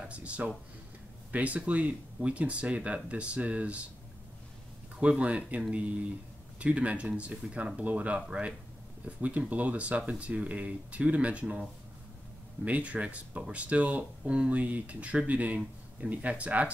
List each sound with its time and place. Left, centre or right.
0.1 s speech: right
5.0 s speech: right
12.6 s speech: right